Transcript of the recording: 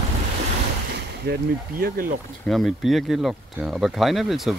Werden mit Bier gelockt. Ja, mit Bier gelockt, ja. Aber keiner will so.